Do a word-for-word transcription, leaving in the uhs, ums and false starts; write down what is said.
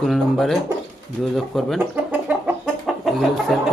কোনো নাম্বারে যোগাযোগ করবেন। এগুলো সেল।